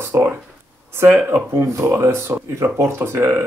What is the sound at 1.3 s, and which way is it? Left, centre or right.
Speech, right.